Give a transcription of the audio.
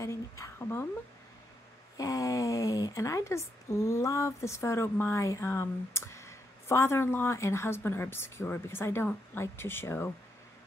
Wedding album. Yay. And I just love this photo. My father-in-law and husband are obscure because I don't like to show.